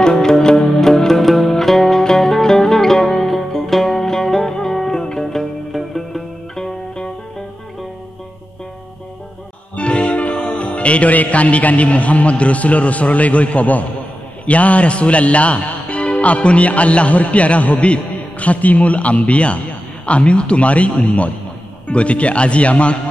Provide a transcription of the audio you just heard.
এইদৰে কান্দি কান্দি মুহাম্মদ ৰচুলৰ ওচৰলৈ গৈ ক'ব, ইয়া ৰচুল আল্লাহ, আপুনি আল্লাহৰ পিয়াৰা হবিব খাতিমুল আম্বিয়া, আমিও তোমাৰেই উম্মত, গতিকে আজি আমাক।